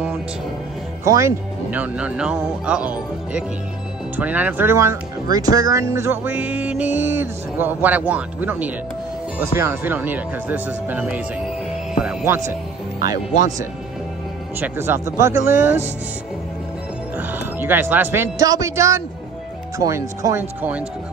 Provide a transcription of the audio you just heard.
Coin? No, no, no. Uh-oh. Icky. 29 of 31. Retriggering is what we need. Well, what I want. We don't need it. Let's be honest. We don't need it because this has been amazing. But I want it. I want it. Check this off the bucket list. You guys, last spin. Don't be done. Coins, coins, coins.